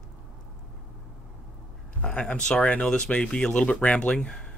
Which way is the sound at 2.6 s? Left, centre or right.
Left.